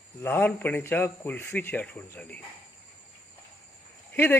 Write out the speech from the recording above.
लहानपणीच्या कुल्फीची आठवण झाली. हे.